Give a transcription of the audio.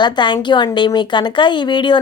Thank you అండి. మీకు కనుక ఈ వీడియో